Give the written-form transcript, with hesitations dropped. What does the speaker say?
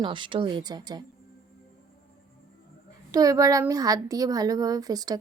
নষ্ট হয়ে যায়। তো এবার আমি হাত দিয়ে ভালোভাবে ফেসটা।